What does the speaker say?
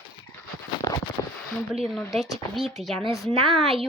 Ну, блін, ну де ті квіти? Я не знаю.